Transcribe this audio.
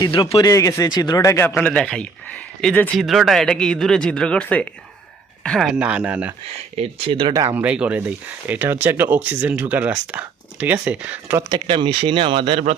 ছিদ্র পড়ে গেছে, এই ছিদ্রটাকে আপনারা দেখাই। এই যে ছিদ্রটা, এটা কি ইঁদুরে ছিদ্র করছে? হ্যাঁ, না না না, এই ছিদ্রটা আমরাই করে দেই। এটা হচ্ছে একটা অক্সিজেন ঢুকার রাস্তা, ঠিক আছে? প্রত্যেকটা মেশিনে আমাদের।